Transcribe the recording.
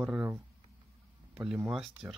Полимастер.